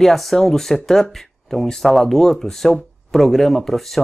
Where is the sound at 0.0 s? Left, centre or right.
Centre.